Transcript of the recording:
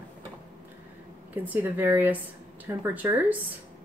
You can see the various temperatures.